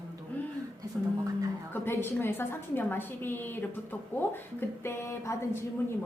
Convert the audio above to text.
정도 됐었던 것 같아요. 그 120명에서 30명만 CV를 붙었고 그때 받은 질문이.